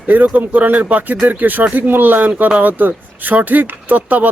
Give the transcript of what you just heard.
এরকম কোরআনের পাখিদেরকে সঠিক মূল্যায়ন করা হতো, সঠিক তত্ত্বাবধান।